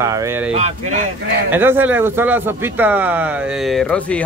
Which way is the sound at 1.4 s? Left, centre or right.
Centre.